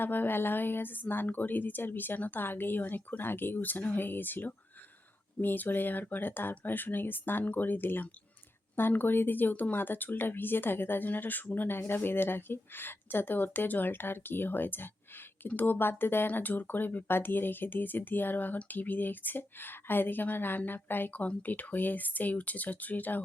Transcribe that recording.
তারপর বেলা হয়ে গেছে, স্নান করিয়ে দিচ্ছি। আর বিছানা তো আগেই অনেকক্ষণ আগেই গুছানো হয়ে গেছিলো মেয়ে চলে যাওয়ার পরে। তারপরে সোনাকে স্নান করিয়ে দিলাম। স্নান করিয়ে দিই, যেহেতু মাথার চুলটা ভিজে থাকে তার জন্য একটা শুকনো ন্যাকড়া বেঁধে রাখি, যাতে ওতে জলটা আর কি হয়ে যায়। কিন্তু ও বাঁধতে দেয় না, জোর করে বাঁধিয়ে রেখে দিয়েছি। দিয়ে আরও এখন টিভি দেখছে। আর এদিকে আমার রান্না প্রায় কমপ্লিট হয়ে এসছে, এই উচ্ছে চচ্চড়িটা।